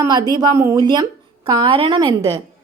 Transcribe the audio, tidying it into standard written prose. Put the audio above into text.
മതി വ മൂല്യം കാരണമെന്ത്?